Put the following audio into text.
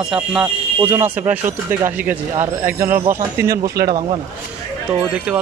আছে আপনার ওজন আছে প্রায় 70 থেকে 80 কেজি, আর একজনের বসান তিনজন বসলে এটা ভাঙবে না। তো দেখতে।